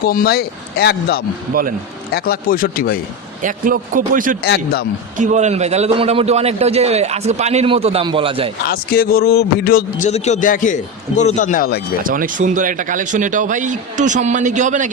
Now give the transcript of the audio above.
কম নাই, একদম। বলেন। 1,65,000 ভাই। 1,65,000? একদম। কি বলেন ভাই, তাহলে তো মোটামুটি অনেকটা ওই যে আজকে পানির মতো দাম বলা যায়। আজকে গরু ভিডিও যদি কেউ দেখে গরু তার নেওয়া লাগবে। আচ্ছা, অনেক সুন্দর একটা কালেকশন এটাও ভাই, একটু সম্মানী কি হবে নাকি?